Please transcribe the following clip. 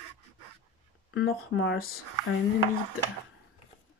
Nochmals eine Niete.